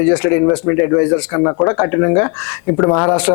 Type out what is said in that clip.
Registered investment advisors కన్నా కూడా కఠినంగా ఇప్పుడు మహారాష్ట్ర.